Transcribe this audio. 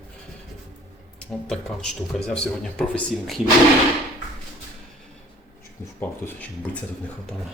От така от штука. Взяв сьогодні професійну хімію. Чуть не впав тут, ще вбитися тут не хватало.